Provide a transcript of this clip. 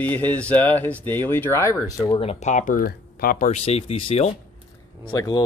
Be his daily driver. So we're gonna pop our safety seal. It's like a little.